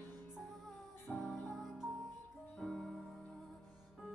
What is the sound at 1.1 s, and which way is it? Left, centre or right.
Music, centre.